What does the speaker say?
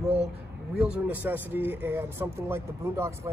Roll, wheels are necessity, and something like the Boonedox